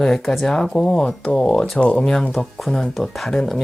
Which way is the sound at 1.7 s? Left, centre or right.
Left.